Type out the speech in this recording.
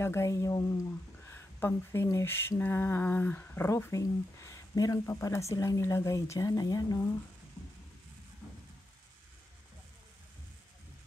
Lagay yung pang-finish na roofing. Meron pa pala silang nilagay dyan. Ayan, oh.